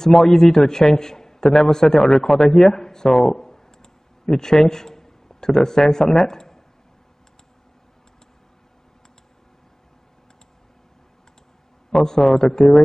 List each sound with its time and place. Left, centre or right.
0.0 s a man's voice: centre
11.9 s a man's voice: centre